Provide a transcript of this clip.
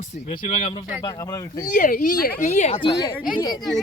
বেশিরভাগ আমরা ইয়ে ইয়ে ইয়ে ইয়ে।